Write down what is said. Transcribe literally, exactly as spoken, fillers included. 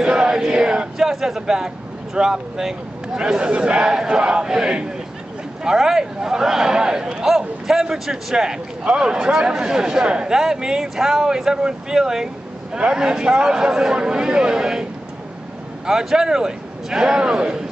Good idea. Just as a backdrop thing. Just as a backdrop thing. All right? All right. Oh, temperature check. Oh, temperature check. That means how is everyone feeling? That means how is everyone feeling? Uh, generally. Generally.